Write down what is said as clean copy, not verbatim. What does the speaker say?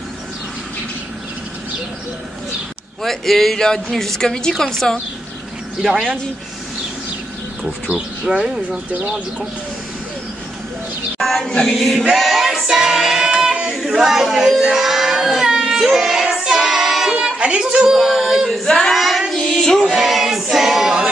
Ouais, et il a tenu jusqu'à midi comme ça, hein. Il a rien dit. Trouve tout. Bah oui, mais j'en étais pas rendu compte. Anniversaire, joyeux anniversaire. Allez, sous. Joyeux anniversaire.